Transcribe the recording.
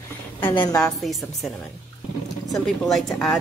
And then lastly, some cinnamon. Some people like to add